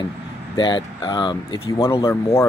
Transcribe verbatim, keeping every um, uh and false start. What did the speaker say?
That um, if you want to learn more.